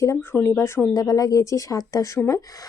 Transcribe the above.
শনিবার সন্ধ্যাবেলা গিয়েছি 7টার সময়।